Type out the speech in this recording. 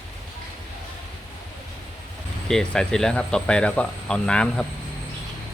โอเคใส่เสร็จแล้วครับ ต่อไปเราก็เอาน้ำครับ